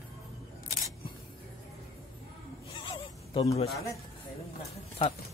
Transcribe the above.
ទុំរួចថត។